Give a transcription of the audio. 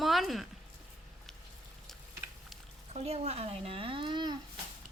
มอน เขาเรียกว่าอะไรนะ